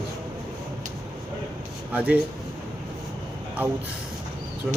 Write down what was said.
આજે આ જૂના.